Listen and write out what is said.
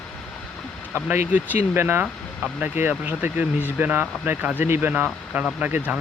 আপনাকে কেউ চিনবে না, আপনার সাথে কেউ মিশবে না, আপনাকে কাজে নিবে না, কারণ আপনাকে।